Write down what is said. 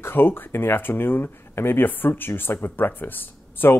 Coke in the afternoon, and maybe a fruit juice like with breakfast. So